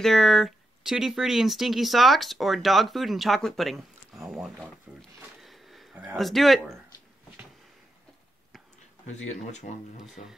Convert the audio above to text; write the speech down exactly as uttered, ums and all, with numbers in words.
Either Tutti Frutti and Stinky Socks or dog food and chocolate pudding. I don't want dog food. I've had it Let's do it. Before. Who's getting which one? So.